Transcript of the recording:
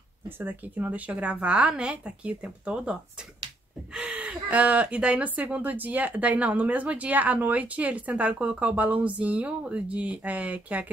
Essa daqui que não deixou eu gravar, né? Tá aqui o tempo todo, ó. E daí no segundo dia, daí não, no mesmo dia à noite eles tentaram colocar o balãozinho que é aquele.